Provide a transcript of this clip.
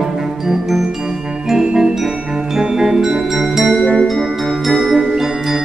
(no speech)